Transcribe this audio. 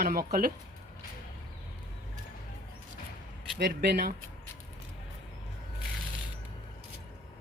మన మొక్కలు వెర్బెనా.